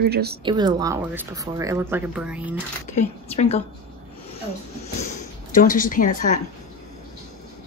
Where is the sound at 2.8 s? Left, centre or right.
Left.